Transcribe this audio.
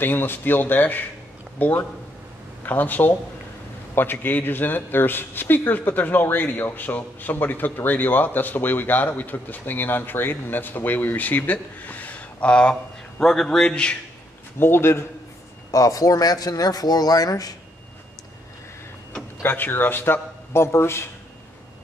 Stainless steel dashboard, console, bunch of gauges in it. There's speakers, but there's no radio. So somebody took the radio out. That's the way we got it. We took this thing in on trade, and that's the way we received it. Rugged Ridge molded floor mats in there, floor liners. Got your step bumpers.